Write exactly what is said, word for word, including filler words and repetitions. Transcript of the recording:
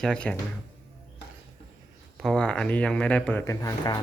แช่แข็งนะครับ เพราะว่าอันนี้ยังไม่ได้เปิดเป็นทางการ